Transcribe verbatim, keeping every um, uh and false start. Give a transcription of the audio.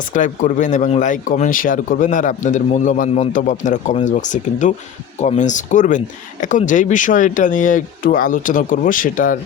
Subscribe করবেন এবং like, comment, share করবেন। আর আপনাদের মূল্যবান মন্তব্য আপনারা কমেন্টস বক্সে কিন্তু কমেন্টস করবেন। এখন যেই বিষয়টা নিয়ে একটু আলোচনা করব সেটার।